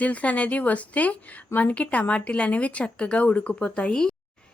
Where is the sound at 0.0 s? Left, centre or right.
Left.